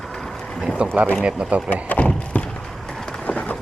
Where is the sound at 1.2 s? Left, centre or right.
Centre.